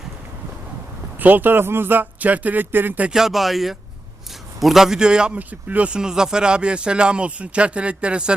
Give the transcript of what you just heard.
Sol tarafımızda Çerteleklerin tekel bayi. Burada video yapmıştık biliyorsunuz. Zafer abiye selam olsun. Çerteleklere selam.